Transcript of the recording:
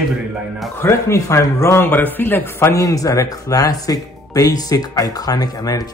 Lineup. Correct me if I'm wrong, but I feel like Funyuns are a classic, basic, iconic American